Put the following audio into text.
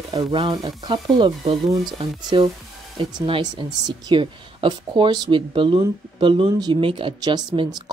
Around a couple of balloons until it's nice and secure. Of course, with balloons, you make adjustments.